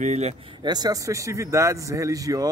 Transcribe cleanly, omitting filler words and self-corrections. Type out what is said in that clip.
Essas são as festividades religiosas.